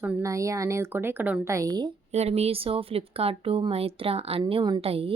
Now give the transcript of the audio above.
ఉన్నాయి అనేది కూడా ఇక్కడ ఉంటాయి. ఇక్కడ మీషో, ఫ్లిప్కార్ట్, మైత్రా అన్ని ఉంటాయి.